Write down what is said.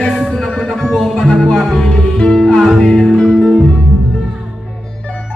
Yesu tunakwenda kuomba na kuamini. Amen.